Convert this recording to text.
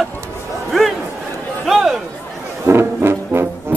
Une, deux.